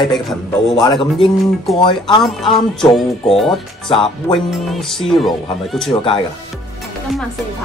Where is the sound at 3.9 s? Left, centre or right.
Left.